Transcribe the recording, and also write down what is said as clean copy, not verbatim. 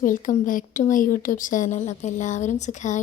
Welcome back to my YouTube channel. അപ്പോൾ എല്ലാവരും സുഖമായിട്ട്.